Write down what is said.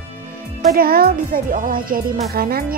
Padahal bisa diolah jadi makanan.